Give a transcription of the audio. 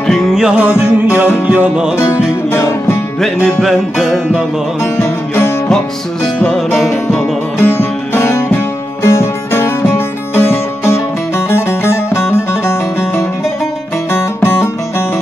Dünya dünya yalan dünya, beni benden alan dünya, haksızlara kalan dünya.